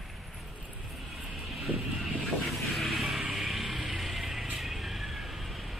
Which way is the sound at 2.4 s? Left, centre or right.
Centre.